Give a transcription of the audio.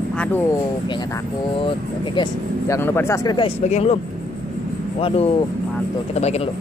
Aduh, kayaknya takut. Oke guys, jangan lupa di subscribe guys bagi yang belum. Waduh, mantul. Kita balikin dulu.